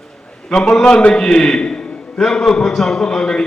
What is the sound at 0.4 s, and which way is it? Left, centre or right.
A man's voice, centre.